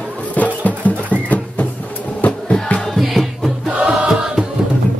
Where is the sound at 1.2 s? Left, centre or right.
Left.